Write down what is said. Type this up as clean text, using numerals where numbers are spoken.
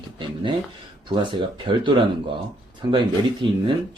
때문에 부가세가 별도라는 거 상당히 메리트 있는.